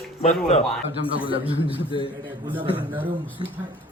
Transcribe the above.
मस्त. गुलाबजामला गुलाबजाम. गुलाबजाम नरम.